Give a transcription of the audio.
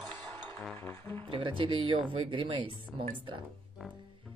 Превратили ее в Гримейс монстра.